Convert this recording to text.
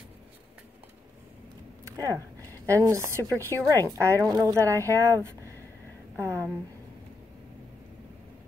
Yeah, and super cute ring. I don't know that I have